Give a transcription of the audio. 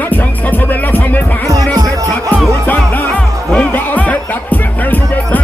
Gangsta gorilla from we born we no take that. Roots and last, Munga I said that. Better you will.